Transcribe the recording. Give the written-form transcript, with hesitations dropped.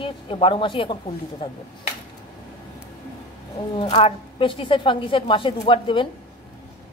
12 মাসই এখন ফুল দিতে থাকবে। আর পেস্টিসাইড ফাঙ্গিসাইড মাসে দুবার দেবেন।